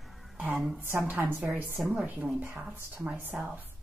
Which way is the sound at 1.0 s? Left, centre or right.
Right.